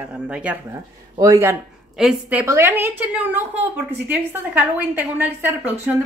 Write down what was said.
Agandallar, ¿verdad? Oigan, pues vayan y échenle un ojo, porque si tienen fiestas de Halloween, tengo una lista de reproducción de